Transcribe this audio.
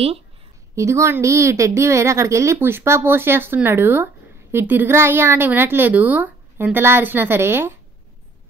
ఇదిగోండి ఈ teddy bear అక్కడికి వెళ్ళి పుష్ప పోస్ట్ చేస్తున్నాడు. ఇటు తిరుగురా అయ్యా అంటే వినట్లేదు, ఎంతలా అరిచినా సరే.